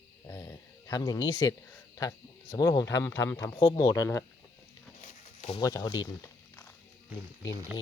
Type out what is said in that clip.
ทำอย่างนี้เสร็จถ้าสมมติว่าผมทำครบหมดแล้วนะฮะ ผมก็จะเอาดิน ที่